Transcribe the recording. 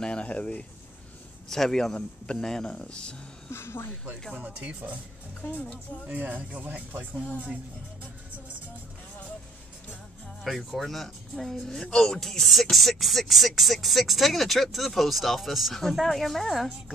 Banana heavy. It's heavy on the bananas. Oh my Play Queen Latifah. Queen Latifah? Yeah, go back and play Queen Latifah. Are you recording that? Maybe. Oh, D666666, taking a trip to the post office. Without your mask.